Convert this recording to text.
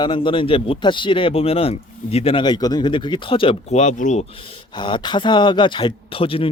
거는 이제 모타실에 보면은 니데나가 있거든요. 근데 그게 터져요. 고압으로. 아, 타사가 잘 터지는.